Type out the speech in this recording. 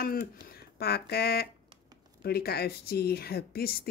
Pakai beli KFC habis.